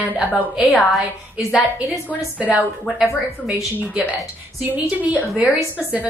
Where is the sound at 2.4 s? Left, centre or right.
Right.